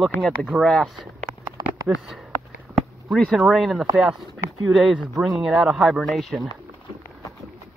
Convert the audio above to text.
Looking at the grass, this recent rain in the past few days is bringing it out of hibernation.